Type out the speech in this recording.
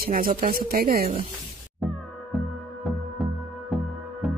Nas roupas, ela só pega ela.